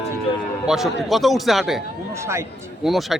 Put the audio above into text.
65। কত উঠছে হাটে? 59। 59।